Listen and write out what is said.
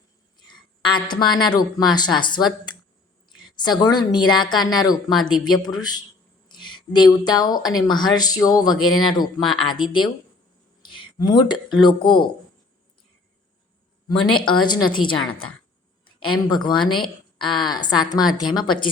આત્માના રૂપમાં શાશ્વત, સગુણ નિરાકારના રૂપમાં દિવ્ય પુરુષ, દેવતાઓ અને મહર્ષિઓ વગેરેના રૂપમાં આદિદેવ. મૂઢ લોકો મને જ નથી જાણતા. એમ ભગવાને આ સાતમા અધ્યાયમાં 25.